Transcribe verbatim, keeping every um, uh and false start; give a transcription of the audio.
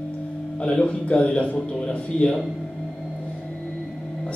A la lógica de la fotografía.